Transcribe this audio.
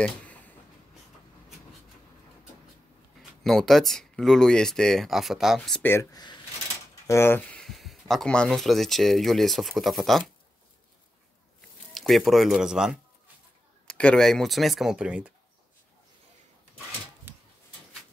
Noutăți, Lulu este a făta, sper. Acum, în 11 iulie s-a făcut a făta cu iepuroiul lui Răzvan, căruia îi mulțumesc că m-a primit.